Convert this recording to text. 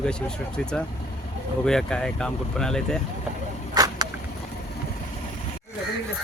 शिवसृष्टीचं. बघूया काय काम कुठपर्यंत आलं ते.